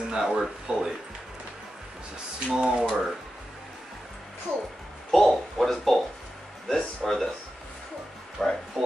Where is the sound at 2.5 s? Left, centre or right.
Centre.